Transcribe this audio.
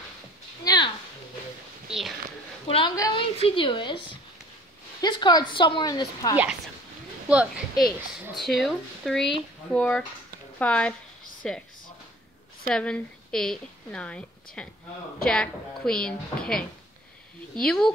Now, yeah. What I'm going to do is, his card's somewhere in this pile. Yes. Look, ace, 2, 3, 4, 5, 6, 7, 8, 9, 10. Jack, queen, king. You will